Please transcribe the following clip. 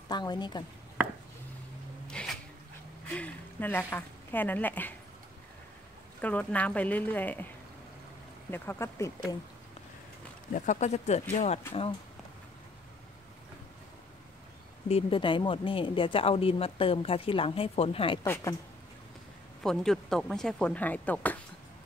ตั้งไว้นี่ก่อน นั่นแหละค่ะ แค่นั้นแหละ ก็รดน้ำไปเรื่อยๆ เดี๋ยวเขาก็ติดเอง เดี๋ยวเขาก็จะเกิดยอด เอาดินไปไหนหมดนี่ เดี๋ยวจะเอาดินมาเติมค่ะ ทีหลังให้ฝนหายตกกัน ฝนหยุดตกไม่ใช่ฝนหายตก